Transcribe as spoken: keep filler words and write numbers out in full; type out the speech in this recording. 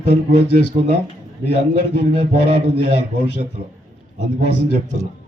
Close చేసుకుందాం. మీ అందరూ దీని మీద పోరాటం చేయాలి భవిష్యత్తులో, అందుకోసం చెప్తున్నా.